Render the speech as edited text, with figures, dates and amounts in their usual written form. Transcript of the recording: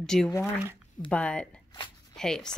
do one, but hey, if